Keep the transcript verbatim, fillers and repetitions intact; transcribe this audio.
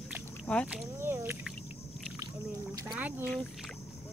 What? Good news. I mean, bad news.